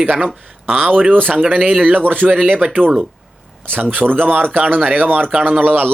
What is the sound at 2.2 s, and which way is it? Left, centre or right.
Speech, right.